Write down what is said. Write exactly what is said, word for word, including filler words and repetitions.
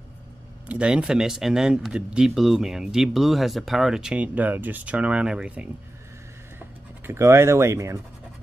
The Infamous, and then the Deep Blue, man. Deep Blue has the power to change, uh, just turn around everything. It could go either way, man.